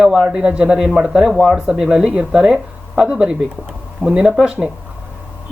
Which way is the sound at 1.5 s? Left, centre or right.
Centre.